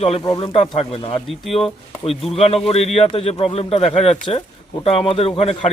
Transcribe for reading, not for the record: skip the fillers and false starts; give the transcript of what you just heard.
জলের প্রবলেমটা আর থাকবে না। আর দ্বিতীয়, ওই দুর্গানগর এরিয়াতে যে প্রবলেমটা দেখা যাচ্ছে, ওটা আমাদের ওখানে।